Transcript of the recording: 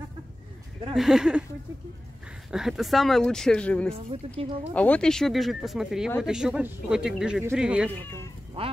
Это самая лучшая живность. А вот еще бежит, посмотри, вот еще котик бежит. Привет.